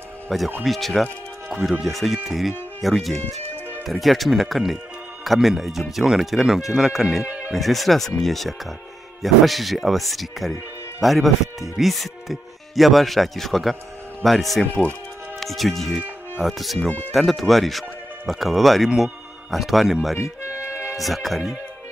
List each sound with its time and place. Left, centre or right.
0.3 s speech: centre
7.2 s speech: right
7.5 s speech: centre
14.6 s speech: left
15.4 s speech: centre
20.2 s music: left
20.9 s speech: centre